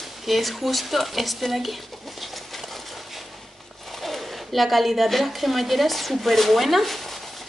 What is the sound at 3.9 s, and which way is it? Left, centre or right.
Speech, centre.